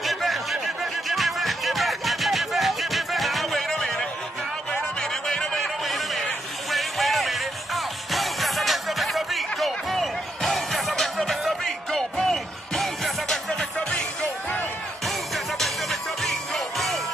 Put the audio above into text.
Get back, get back, get back, get back, get back, get back. Now wait a minute. Now wait a minute. Wait a minute. Wait a minute. Wait a minute. Out. Boom, that's a beat, go boom. Boom, that's a beat, go boom. Boom, that's a beat, go boom. Boom, that's a beat, go boom.